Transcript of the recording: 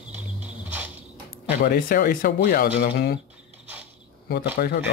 Agora esse é o Buialda, nós vamos botar pra jogar.